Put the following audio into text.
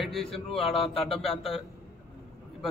చేసిండ్రు, ఆడ అంత అడ్డం అంత.